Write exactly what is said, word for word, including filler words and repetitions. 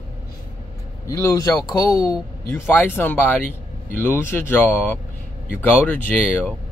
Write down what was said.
You lose your cool, you fight somebody, you lose your job, you go to jail.